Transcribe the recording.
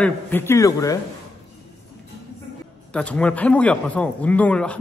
베끼려고 그래? 나 정말 팔목이 아파서 운동을.